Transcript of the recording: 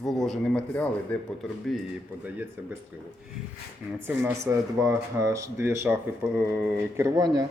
Зволожений матеріал йде по трубі і подається без пилу. Це у нас дві шафи керування.